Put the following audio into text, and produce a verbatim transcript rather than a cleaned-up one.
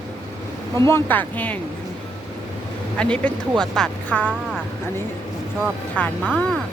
มะม่วงตากแห้ง อันนี้เป็นถั่วตัดค่ะ อันนี้ผมชอบทานมาก